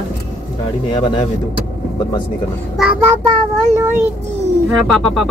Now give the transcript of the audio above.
गाड़ी नया बनाया मैं तो बदमाशी नहीं करना। पापा पापा लोई। हाँ पापा पापा।